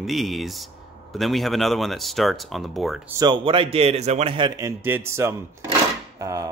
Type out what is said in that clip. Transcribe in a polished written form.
These, but then we have another one that starts on the board. So what I did is I went ahead and did some